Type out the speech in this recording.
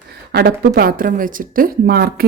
അടപ്പ് പാത്രം വെച്ചിട്ട് മാർക്ക്.